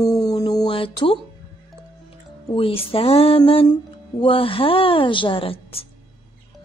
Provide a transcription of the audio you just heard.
النونوة وساما وهاجرت.